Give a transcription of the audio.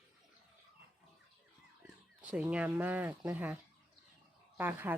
สวยงามมากนะคะ ราคา